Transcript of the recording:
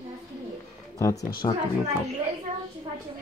Stați așa că nu fac.